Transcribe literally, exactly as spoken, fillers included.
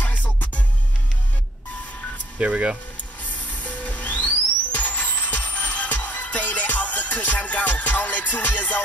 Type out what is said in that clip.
Here we go. Faded off the kush, I'm gone. Only two years old.